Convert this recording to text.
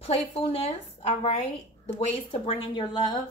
Playfulness, all right? The ways to bring in your love.